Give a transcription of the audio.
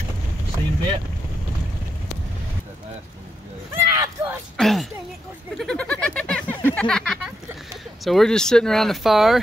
See you in a bit. That last one is good. So we're just sitting around the fire.